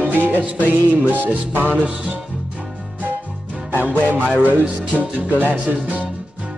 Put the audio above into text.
Be as famous as Faunus and wear my rose-tinted glasses.